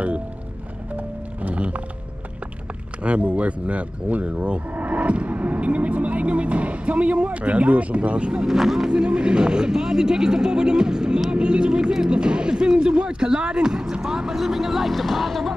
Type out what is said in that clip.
I had to move away from that. I went in wrong. Ignorance of my ignorance. Tell me I'm worth it. I do it sometimes. The feelings of words collide, intensify by living a life deprived.